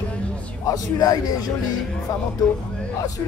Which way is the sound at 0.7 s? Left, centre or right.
Left.